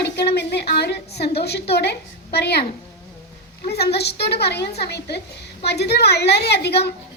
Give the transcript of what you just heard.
പഠിക്കണമെന്ന് ആ ഒരു സന്തോഷത്തോടെ പറയാണ്. സന്തോഷത്തോടെ പറയുന്ന സമയത്ത് മജീദിന് വളരെയധികം